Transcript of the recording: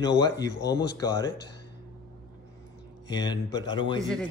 You know what? You've almost got it. But I don't want you. Is it a